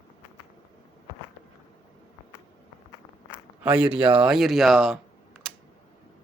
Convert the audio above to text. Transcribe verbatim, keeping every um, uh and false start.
Hayır ya, hayır ya.